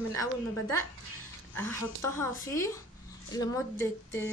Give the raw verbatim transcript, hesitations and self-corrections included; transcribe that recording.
من أول ما بدأت هحطها فيه لمدة.